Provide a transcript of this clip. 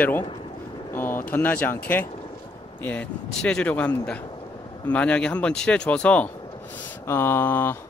덧나지 않게 칠해 주려고 합니다. 만약에 한번 칠해 줘서